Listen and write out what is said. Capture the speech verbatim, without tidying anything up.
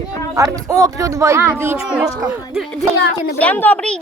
Арт... О, плюс два річку. Всем добрий.